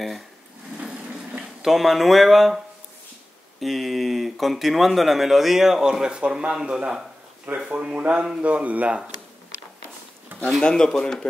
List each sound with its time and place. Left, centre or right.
1.6 s speech: centre
7.6 s speech: right
10.6 s speech: centre